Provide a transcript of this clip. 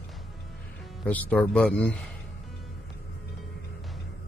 Press start button.